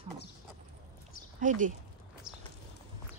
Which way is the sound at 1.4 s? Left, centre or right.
Right.